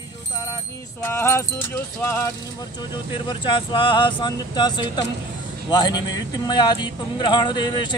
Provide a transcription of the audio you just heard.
ज्योताराग्नि स्वाहा सूर्यो स्वाहा अग्निवर्चो ज्योतिर्वर्चा स्वाहा संयुक्ता सहितं वाहिनी में मया दीपं ग्रहण देवेश।